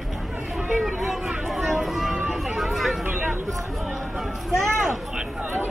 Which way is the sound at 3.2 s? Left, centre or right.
Right.